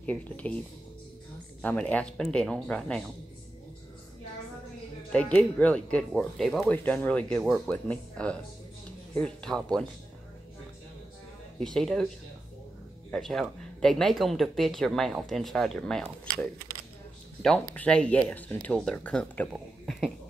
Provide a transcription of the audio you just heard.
Here's the teeth. I'm at Aspen Dental right now. They do really good work. They've always done really good work with me. Here's the top one. You see those? That's how they make them to fit your mouth, inside your mouth. So don't say yes until they're comfortable.